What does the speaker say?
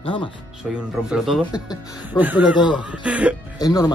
Nada más. Soy un rómpelo todo. Rómpelo todo. Es normal.